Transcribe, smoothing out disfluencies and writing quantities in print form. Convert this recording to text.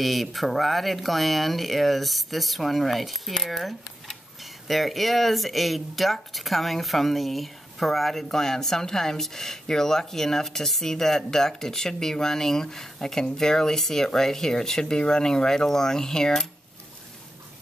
The parotid gland is this one right here. There is a duct coming from the parotid gland. Sometimes you're lucky enough to see that duct. It should be running, I can barely see it right here. It should be running right along here.